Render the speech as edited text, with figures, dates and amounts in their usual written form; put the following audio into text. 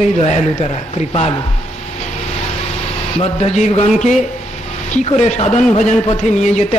দয়ালু তারা, কৃপালু। বদ্ধজীবগণকে কি করে সাধন ভজন পথে নিয়ে যেতে।